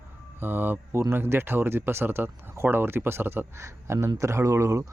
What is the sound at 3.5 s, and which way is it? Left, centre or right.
Speech, right.